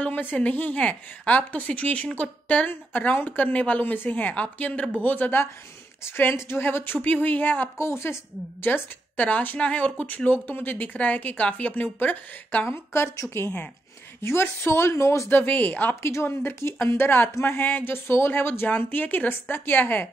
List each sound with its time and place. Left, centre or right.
0.2 s a woman's voice: left
6.0 s a woman's voice: left
7.0 s speech: left
7.7 s speech: left
8.6 s a woman's voice: left
12.7 s a woman's voice: left
13.1 s speech: left
14.2 s a woman's voice: left
15.2 s speech: left
16.0 s speech: left
16.8 s a woman's voice: left